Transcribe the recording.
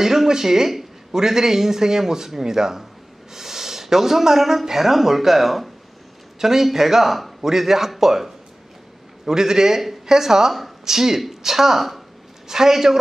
이런 것이 우리들의 인생의 모습입니다. 여기서 말하는 배란 뭘까요? 저는 이 배가 우리들의 학벌, 우리들의 회사, 집, 차, 사회적으로.